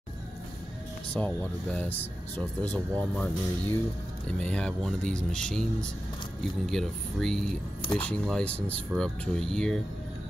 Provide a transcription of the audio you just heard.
Saltwater bass. So if there's a Walmart near you, they may have one of these machines. You can get a free fishing license for up to a year.